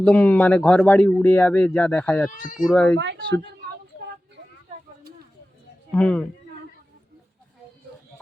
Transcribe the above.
একদম মানে ঘর বাড়ি উড়ে যাবে যা দেখা যাচ্ছে পুরো। হুম।